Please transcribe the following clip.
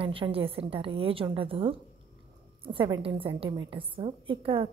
Mention చేసింటారు, age ఉండదు. 17 centimetres. ఇక.